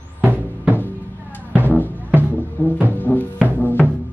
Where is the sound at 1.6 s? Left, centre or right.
Left.